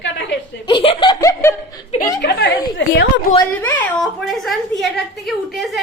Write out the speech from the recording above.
কেউ বলবে operation theatre থেকে উঠে এসে।